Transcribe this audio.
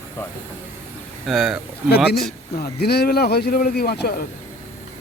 হয়। মাছ না, দিনের বেলা হয়েছিল বলে কি মাছ?